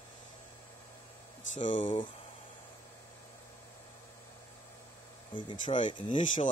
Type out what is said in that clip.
So we can try initializing.